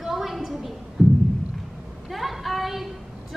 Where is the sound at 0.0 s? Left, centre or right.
Centre.